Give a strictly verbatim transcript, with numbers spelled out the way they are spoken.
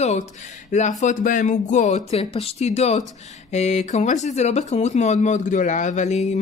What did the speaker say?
לאפות בהם עוגות, פשטידות, כמובן שזה לא בכמות מאוד מאוד גדולה, אבל היא.